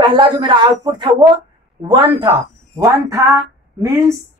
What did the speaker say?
पहला जो मेरा आउटपुट था वो 1 था, 1 था मीन्स।